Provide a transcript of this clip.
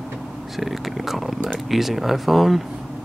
So you can call back using iPhone.